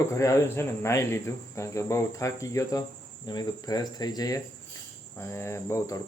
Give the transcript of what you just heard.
ઘરે આવીને છે ને નાહી લીધું, કારણ કે બહુ થાકી ગયો હતો. મેં કીધું ફ્રેશ થઈ જઈએ અને બહુ તડકો.